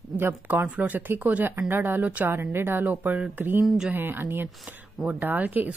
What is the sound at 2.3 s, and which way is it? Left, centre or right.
Speech, right.